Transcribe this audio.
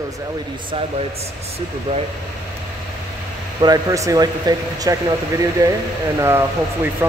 Those LED side lights, super bright. But I'd personally like to thank you for checking out the video today, and hopefully from